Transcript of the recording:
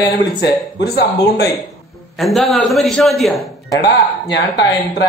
വിളിച്ചേ, ഒരു സംഭവം ഉണ്ടായി. എന്താ നാളത്തെ പരീക്ഷ മാറ്റിയാ? എടാ, ഞാൻ ടൈം.